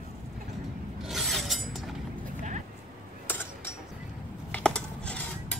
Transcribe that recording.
Like that.